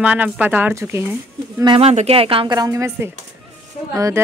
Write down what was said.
मेहमान अब पधार चुके हैं। मेहमान तो क्या है, काम कराऊंगी मैं इससे। और।